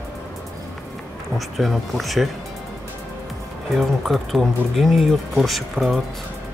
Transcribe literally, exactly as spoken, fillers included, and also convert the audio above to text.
Още едно Порше. Явно както Ламборгини и от Порше правят.